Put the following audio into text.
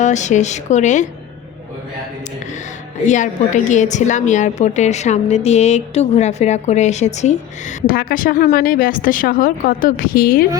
শেষ করে এয়ারপোর্টে গিয়েছিলাম। এয়ারপোর্টের সামনে দিয়ে একটু ঘোরাফেরা করে এসেছি। ঢাকা শহর মানে ব্যস্ত শহর, কত ভিড়।